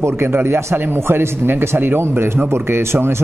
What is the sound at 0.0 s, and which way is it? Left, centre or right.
Speech, right.